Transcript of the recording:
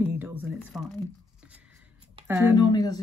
Needles and it's fine. Jill normally does.